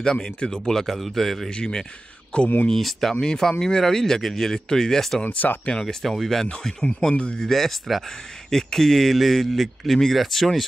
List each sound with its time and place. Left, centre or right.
0.0 s speech: centre
1.5 s speech: centre
2.7 s speech: centre
5.2 s speech: left
5.7 s speech: centre
6.0 s speech: centre